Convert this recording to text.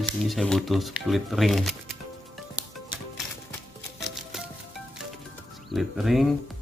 Di sini saya butuh split ring. Split ring.